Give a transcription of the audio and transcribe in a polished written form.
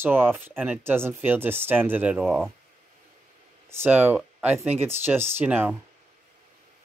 Soft and it doesn't feel distended at all. So I think it's just, you know,